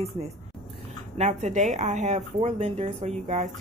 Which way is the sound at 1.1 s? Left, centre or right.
Right.